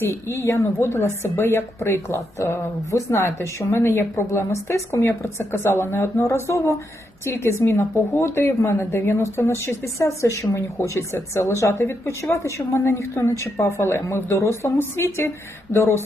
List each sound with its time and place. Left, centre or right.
0.3 s speech: left